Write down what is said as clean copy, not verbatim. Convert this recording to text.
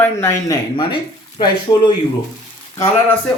99 মানে প্রায় 16 euro. Colour আছে।